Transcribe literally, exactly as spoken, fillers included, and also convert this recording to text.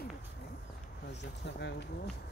Жакшынакай кылды го.